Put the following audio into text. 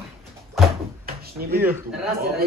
Iya.